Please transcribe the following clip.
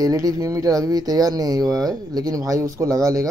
LED view meter अभी भी तैयार नहीं हुआ है, लेकिन भाई उसको लगा लेगा।